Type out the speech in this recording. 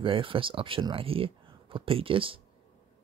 Very first option right here for pages.